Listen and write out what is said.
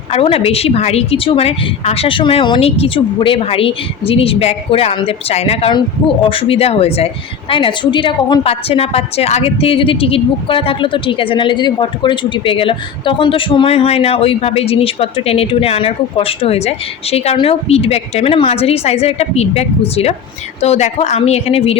আর ও না বেশি ভারী কিছু, মানে আসার সময় অনেক কিছু ভরে ভারী জিনিস ব্যাগ করে আনতে চায় না, কারণ খুব অসুবিধা হয়ে যায়, তাই না? ছুটিটা কখন পাচ্ছে না পাচ্ছে, আগের থেকে যদি টিকিট বুক করা থাকলো তো ঠিক আছে, নাহলে যদি হট করে ছুটি পেয়ে গেলো তখন তো সময় হয় না ওইভাবে জিনিসপত্র টেনে টুনে আনার, খুব কষ্ট হয়ে যায়। সেই কারণেও পিঠ ব্যাগটা, মানে মাঝারি সাইজের একটা পিঠ ব্যাগ খুঁজছিল। তো দেখো আমি এখানে ভিডিও।